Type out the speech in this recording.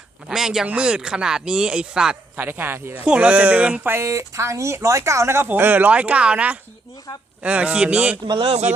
แม่งยังมืดขนาดนี้ไอสัตว์ ถ่ายได้แค่นาทีแล้ว พวกเราจะเดินไปทางนี้109นะครับผม เออ109นะ ขีดนี้ครับ เออขีดนี้ มาเริ่มกัน